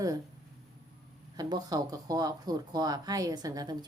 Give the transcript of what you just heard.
อ คันบ่เข้าก็ขอโทษขออภัยว่าซั่นค่ะท่านผู้ชม